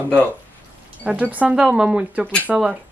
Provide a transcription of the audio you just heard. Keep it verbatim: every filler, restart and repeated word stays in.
Сандал. Аджип сандал, мамуль, теплый салат.